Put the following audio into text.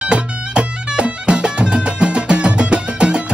(no speech)